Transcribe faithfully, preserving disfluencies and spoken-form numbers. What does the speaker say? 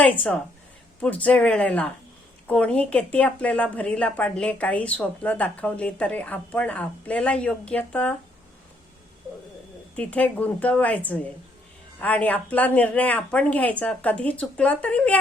जायचं पुढच्या वेळेला. कोणी किती आपल्याला भरीला पाडले, काही स्वप्न दाखवली तरी आपण आपल्याला योग्य तर तिथे गुंतवायचे आणि आपला निर्णय आपण घ्यायचा. कधी चुकला तरी.